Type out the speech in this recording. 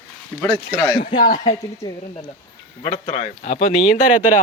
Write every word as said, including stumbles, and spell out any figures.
ഇവിടെ ഇത്ര ആയോ? ഒരാളാഴ്ചയിൽ ചേറുണ്ടല്ലോ. ഇവിടെ ഇത്ര ആയോ? അപ്പൊ നീന്തൽ എത്ര?